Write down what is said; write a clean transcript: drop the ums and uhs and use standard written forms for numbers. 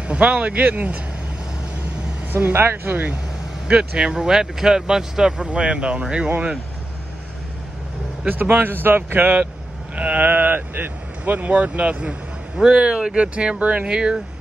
We're finally getting some actually good timber. We had to cut a bunch of stuff for the landowner. He wanted just a bunch of stuff cut. It wasn't worth nothing. Really good timber in here.